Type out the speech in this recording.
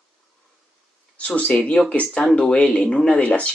Sucedió que estando él en una de las